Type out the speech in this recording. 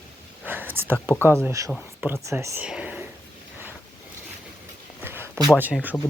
Це так показує, що в процесі. Побачимо, якщо буде.